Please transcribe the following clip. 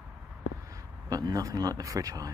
But nothing like the fridge hive.